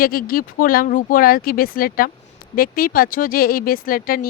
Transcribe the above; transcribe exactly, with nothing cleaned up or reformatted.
Gift করলাম রূপোর আর কি ব্রেসলেটটা। দেখতেই পাচ্ছ যে এই ব্রেসলেটটা নিয়ে।